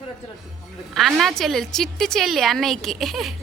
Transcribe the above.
అన్న చెల్లెలు, చిట్టి చెల్లి అన్నయ్యకి.